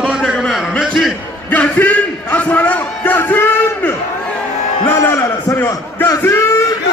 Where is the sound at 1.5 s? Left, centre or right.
Left.